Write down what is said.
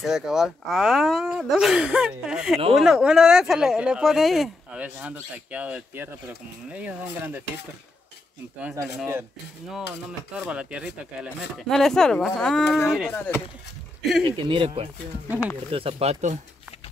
Quede cabal. Ah, no. No, Uno de esos le pone ahí. A veces ando taqueado de tierra, pero como ellos son grandecitos, entonces no me estorba la tierrita que les mete. No le estorba. Ah. Mire, es que mire pues, estos zapatos.